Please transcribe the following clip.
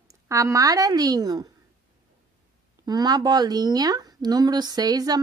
Amarelinho, uma bolinha, número 6.